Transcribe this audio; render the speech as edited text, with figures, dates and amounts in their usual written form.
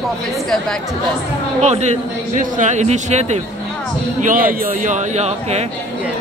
Profits go back to them. Oh, this initiative. Your okay. Yes.